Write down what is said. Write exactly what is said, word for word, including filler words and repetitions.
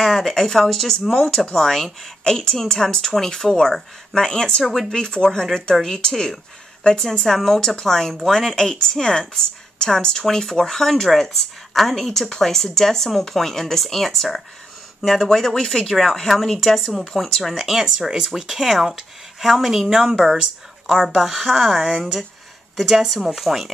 Add, if I was just multiplying eighteen times twenty-four, my answer would be four hundred thirty-two. But since I'm multiplying one and eight tenths times twenty-four hundredths, I need to place a decimal point in this answer. Now the way that we figure out how many decimal points are in the answer is we count how many numbers are behind the decimal point.